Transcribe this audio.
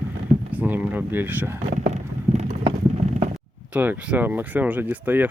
Знімлю більше. Так, все, Максим вже дістає.